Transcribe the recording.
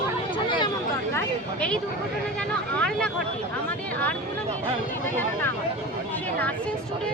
জন্য যেমন দরকার, এই দুর্ঘটনা যেন আর না ঘটে, আমাদের আর কোনো মেয়ের সঙ্গে এটা যেন না হয়, সে নার্সিং স্টুডেন্ট।